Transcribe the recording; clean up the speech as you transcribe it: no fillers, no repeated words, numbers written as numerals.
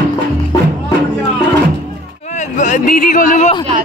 दीदी गोलू को।